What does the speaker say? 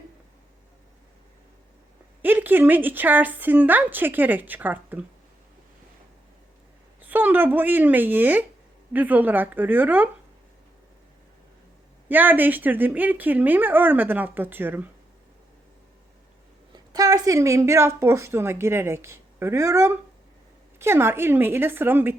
İlk ilmeğin içerisinden çekerek çıkarttım. Sonra bu ilmeği düz olarak örüyorum. Yer değiştirdiğim ilk ilmeğimi örmeden atlatıyorum. Ters ilmeğin bir alt boşluğuna girerek örüyorum. Kenar ilmeği ile sıramı